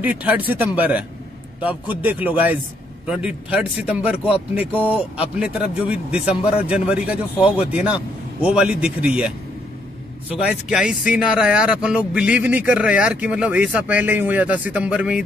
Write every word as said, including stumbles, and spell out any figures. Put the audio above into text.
Third सितंबर है, तो आप खुद देख लो guys, twenty third सितंबर को अपने को अपने तरफ जो भी दिसंबर और जनवरी का जो फॉग होती है ना, वो वाली दिख रही है। सो गाइस क्या ही सीन आ रहा है यार, अपन लोग बिलीव नहीं कर रहे यार कि मतलब ऐसा पहले ही हो जाता, सितंबर में ही।